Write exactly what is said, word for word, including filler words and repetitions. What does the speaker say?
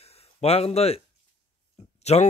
Баягындай жаңы.